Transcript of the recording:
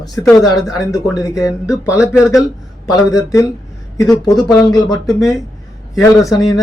சித்திரவதை அடைந்து கொண்டிருக்கிறேன் என்று பல பேர்கள் பல விதத்தில். இது பொது பலன்கள் மட்டுமே. ஏழரை சனியின்.